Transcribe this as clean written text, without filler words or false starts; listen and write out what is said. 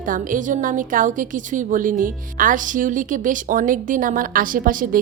এই জন্য আমি কাউকে কিছুই বলিনি। আর শিউলিকে বেশ অনেক দিন আমার আশেপাশে।